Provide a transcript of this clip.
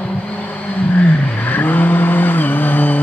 (no speech)